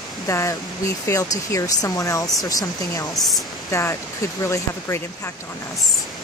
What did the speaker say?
That we fail to hear someone else or something else that could really have a great impact on us.